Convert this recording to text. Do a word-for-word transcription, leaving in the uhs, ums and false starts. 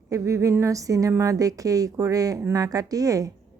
বিভিন্ন সিনেমা দেখে ই করে না কাটিয়ে।